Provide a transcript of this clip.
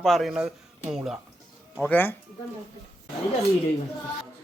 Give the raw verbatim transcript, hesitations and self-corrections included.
പറയണത് മൂള. Okay. Video.